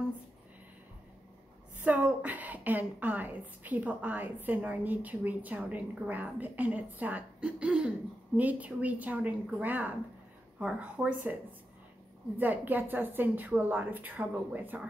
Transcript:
So, and eyes, people eyes, and our need to reach out and grab. And it's that need to reach out and grab our horses that gets us into a lot of trouble with our